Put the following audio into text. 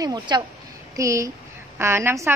Thành một chậu thì năm sau.